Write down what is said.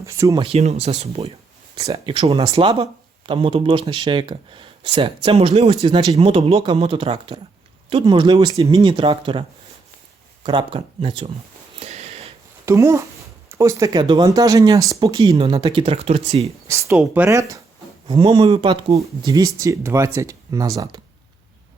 Всю махіну за собою. Все. Якщо вона слаба, там мотоблочна ще яка, все. Це можливості, значить, мотоблока, мототрактора. Тут можливості міні-трактора. Крапка на цьому. Тому ось таке довантаження спокійно на такі тракторці 100 вперед, в моєму випадку 220 назад.